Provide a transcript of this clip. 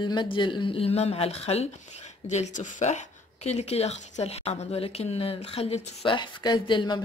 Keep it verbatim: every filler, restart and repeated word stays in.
الماء ديال الماء مع الخل ديال التفاح. كاين اللي كياخذ حتى الحامض، ولكن الخل ديال التفاح في كاس ديال الماء.